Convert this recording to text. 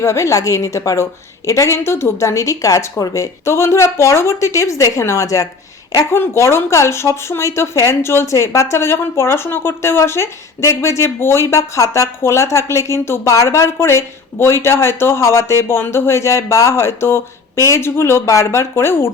এভাবে লাগিয়ে নিতে পারো, এটা কিন্তু ধূপদানিরই কাজ করবে। তো বন্ধুরা, পরবর্তী টিপস দেখে নেওয়া যাক। এখন গরমকাল, সবসময় তো ফ্যান চলছে, বাচ্চারা যখন পড়াশোনা করতে বসে দেখবে যে বই বা খাতা খোলা থাকলে কিন্তু বারবার করে বইটা হয়তো হাওয়াতে বন্ধ হয়ে যায় বা হয়তো পেজগুলো বারবার করে।